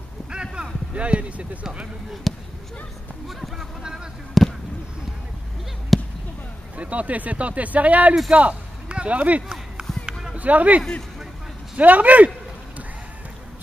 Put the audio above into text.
Bien Yannis, c'était ça. C'est tenté, c'est tenté, c'est rien Lucas. C'est l'arbitre. C'est l'arbitre. C'est l'arbitre.